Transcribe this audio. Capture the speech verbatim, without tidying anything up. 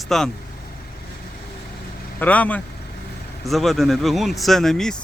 Стан рами, заведений двигун, все на місці.